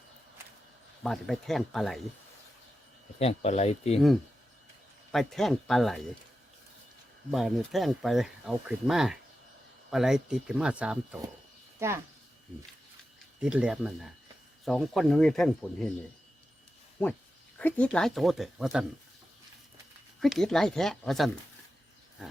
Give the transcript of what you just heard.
บาดไปแท่งปลาไหล แท่งปลาไหลตี ไปแท่งปลาไหล บาดนี้แท่งไปเอาขึ้นมา ปลาไหลติดขึ้นมาสามตัว จ้า ติดแหลมนั่นนะสองคนนั้นมีแท่งผลเห็นนี่ ห้วยคือติดหลายโตแต่ว่าสั่น คือติดหลายแท้ว่าสั่น